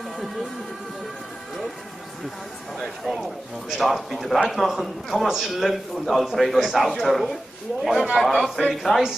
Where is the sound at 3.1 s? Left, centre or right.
Centre.